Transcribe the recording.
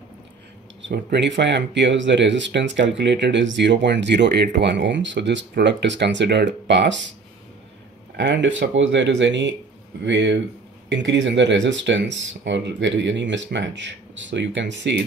So 25 amperes, the resistance calculated is 0.081 ohms. So this product is considered pass. And if suppose there is any wave increase in the resistance or there is any mismatch, so you can see